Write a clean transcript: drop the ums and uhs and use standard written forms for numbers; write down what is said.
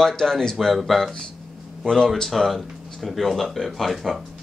Write down his whereabouts. When I return, it's going to be on that bit of paper.